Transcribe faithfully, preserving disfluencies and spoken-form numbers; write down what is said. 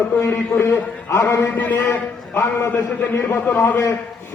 তৈরি করে আগামী দিনে বাংলাদেশে যে নির্বাচন হবে।